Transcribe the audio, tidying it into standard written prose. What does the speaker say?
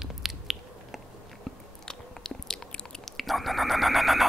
No, no, no, no, no, no, no, no.